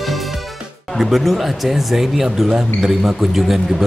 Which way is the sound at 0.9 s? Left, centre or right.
Centre.